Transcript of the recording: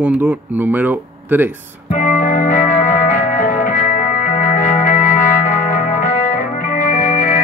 Fondo número 3.